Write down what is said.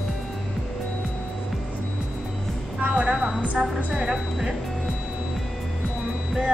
Ahora vamos a proceder a coger un pedazo.